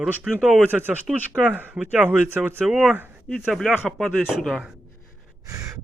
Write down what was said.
Розшплінтовується ця штучка, витягується оце о, і ця бляха падає сюди.